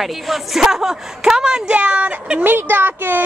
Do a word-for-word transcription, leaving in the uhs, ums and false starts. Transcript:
So come on down, meet Dachis.